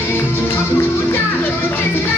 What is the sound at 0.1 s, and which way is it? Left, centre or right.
Music, left.